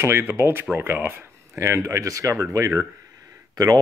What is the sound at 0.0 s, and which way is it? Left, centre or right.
Speech, right.